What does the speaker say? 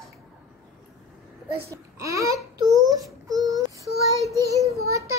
Add 2 spoons salt in water.